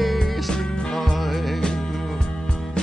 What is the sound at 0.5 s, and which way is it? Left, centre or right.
Music, left.